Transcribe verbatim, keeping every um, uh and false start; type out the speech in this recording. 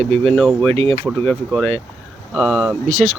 বিভিন্ন ওয়েডিংয়ে ফটোগ্রাফি করে, বিশেষ।